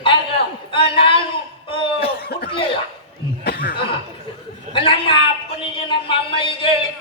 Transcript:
ಆಗ ನಾನು ಹುಟ್ಟಲಿಲ್ಲ. ನಮ್ಮ ಅಪ್ಪನಿಗೆ ನಮ್ಮ ಅಮ್ಮನಿಗೆ.